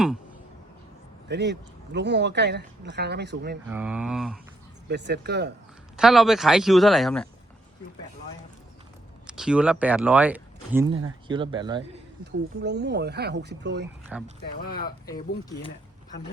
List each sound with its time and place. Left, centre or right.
1.3 s speech: right
3.7 s speech: centre
4.9 s speech: right
6.0 s speech: centre
9.2 s speech: centre
11.8 s speech: right
14.1 s speech: centre
15.4 s speech: centre